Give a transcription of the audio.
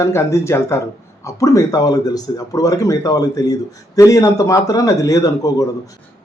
అందించి వెళ్తారు. అప్పుడు మిగతా వాళ్ళకి తెలుస్తుంది. అప్పుడు వరకు మిగతా వాళ్ళకి తెలియదు. తెలియనంత మాత్రాన అది లేదనుకోకూడదు.